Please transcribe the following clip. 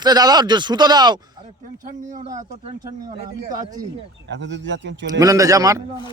দাদা, সুতো দাও। আরে টেনশন নিও না, এত টেনশন নিও না, আমি তো আছি। এত দূর যাচ্ছেন চলে। মিলন দা, যা মার।